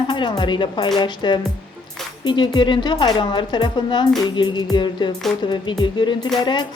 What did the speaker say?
Hayranlarıyla paylaştı. Video görüntü hayranları tarafından büyük ilgi gördü. Foto ve video görüntülere.